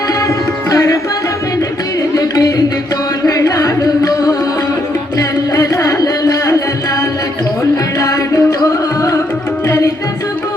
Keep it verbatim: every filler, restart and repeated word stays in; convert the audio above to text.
பரபரம் என்று பிரிந்து பிரிந்து கோல்களாடுவோம். நல்ல லால லால லால கோல்களாடுவோம். லலித.